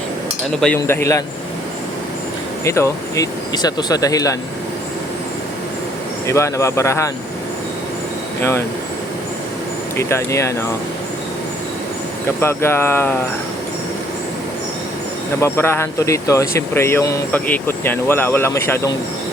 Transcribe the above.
Ano ba yung dahilan? Ito, isa to sa dahilan. Diba, nababarahan. Ayun. Kita niyo yan, oh. Kapag nababarahan to dito, siyempre yung pag-ikot niyan, wala masyadong